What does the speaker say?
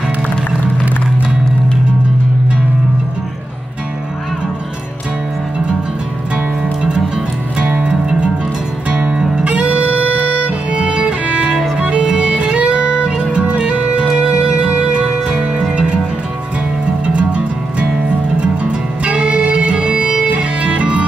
(no speech)